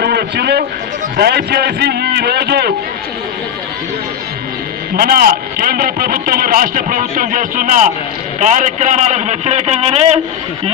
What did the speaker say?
వచ్చారు. దయచేసి ఈ రోజు మన కేంద్ర ప్రభుత్వం, రాష్ట్ర ప్రభుత్వం చేస్తున్న కార్యక్రమాలకు వ్యతిరేకంగానే.